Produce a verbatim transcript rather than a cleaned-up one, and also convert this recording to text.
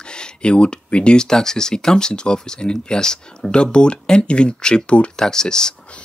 He would reduce taxes. He comes into office and he has doubled and even tripled taxes.